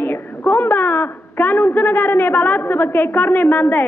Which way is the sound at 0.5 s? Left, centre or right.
Left.